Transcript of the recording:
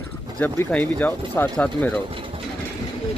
जब भी कहीं भी जाओ तो साथ साथ में रहो।